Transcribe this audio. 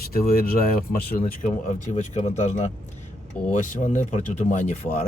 Бачите, виїжджає машиночка, автівочка вантажна. Ось вони, протитуманні фари.